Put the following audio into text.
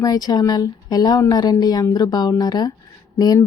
My channel. ఎలా ఉన్నారండి? అందరూ బాగున్నారా? నేను.